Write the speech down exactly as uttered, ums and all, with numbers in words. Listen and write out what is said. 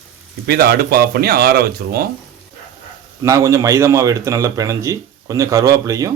இப்போ இதை அடுப்பு ஆஃப் பண்ணி ஆற வச்சுருவோம். நான் கொஞ்சம் மைதா மாவு எடுத்து நல்லா பிணைஞ்சி கொஞ்சம் கருவேப்பிலையும்.